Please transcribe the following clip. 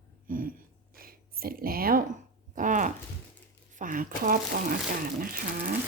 เสร็จแล้วก็ ฝาครอบกรองอากาศนะคะ